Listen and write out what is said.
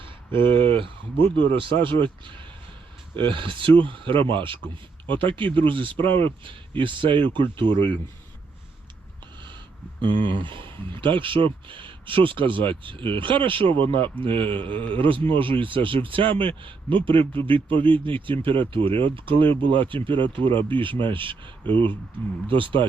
Буду розсаджувати цю ромашку. Отакі, друзі, справи із цією культурою. Так що, що сказати, хорошо вона розмножується живцями, ну, при відповідній температурі. От коли була температура більш-менш достатня.